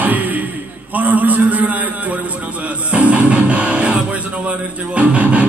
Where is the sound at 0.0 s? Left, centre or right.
Right.